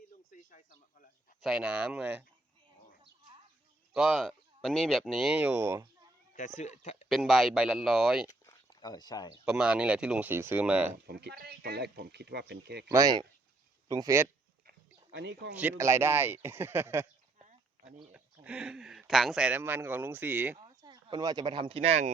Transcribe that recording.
ลุงซีใช้สำหรับอะไร ใส่น้ำไง ก็มันมีแบบนี้อยู่ แต่ซื้อถ้า เป็นใบใบละ100 เออใช่ ประมาณนี้แหละที่ลุงสีซื้อมา ผมคิดตอนแรกผมคิดว่าเป็นแค่ ไม่ลุงเฟส อันนี้ของ คิดอะไรได้ อันนี้ของ ถังใส่น้ำมันของลุงสี อ๋อใช่ค่ะ เพิ่นว่าจะมาทำที่นั่ง